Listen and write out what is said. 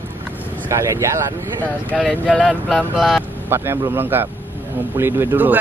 Sekalian jalan. Nah, sekalian jalan pelan-pelan. Partnya belum lengkap. Ngumpulin duit dulu.